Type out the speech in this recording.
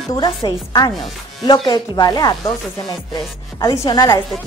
Dura 6 años, lo que equivale a 12 semestres. Adicional a este